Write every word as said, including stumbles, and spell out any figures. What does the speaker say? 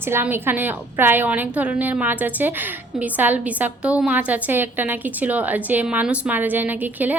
ছিলাম এখানে প্রায় অনেক ধরনের মাছ আছে, বিশাল বিষাক্তও মাছ আছে। একটা নাকি ছিল যে মানুষ মারা যায় নাকি খেলে।